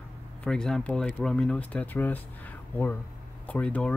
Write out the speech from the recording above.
For example, like Rummynose Tetras or Corridor.